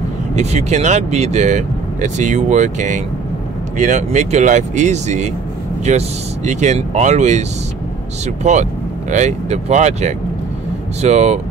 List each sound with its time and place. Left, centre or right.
0.4 s speech: right
8.4 s speech: right